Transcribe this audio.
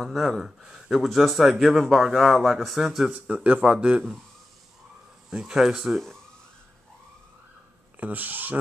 Netter. It would just say given by God like a sentence if I didn't encase it in a.